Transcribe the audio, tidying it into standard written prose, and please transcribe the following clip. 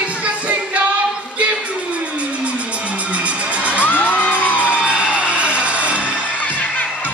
กระทิงดองกิม